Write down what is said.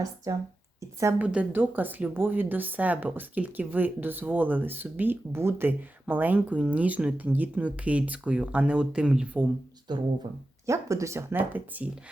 І це буде доказ любові до себе, оскільки ви дозволили собі бути маленькою, ніжною, тендітною кицькою, а не отим львом здоровим. Як ви досягнете ціль?